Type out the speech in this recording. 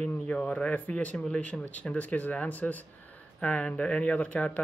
Your FEA simulation, which in this case is ANSYS, and any other CAD.